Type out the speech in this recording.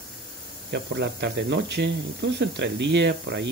Ya por la tarde noche, incluso entre el día, por ahí.